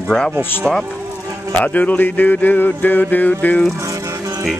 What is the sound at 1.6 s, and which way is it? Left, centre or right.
Music, left.